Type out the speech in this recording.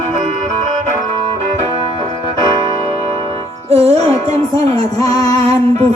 จังสันละทานผู้